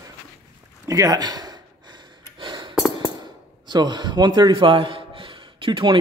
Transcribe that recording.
You got, so 135, 220.